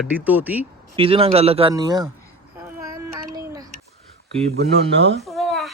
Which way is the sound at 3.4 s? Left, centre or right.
Centre.